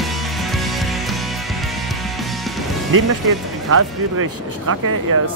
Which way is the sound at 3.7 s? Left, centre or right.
Right.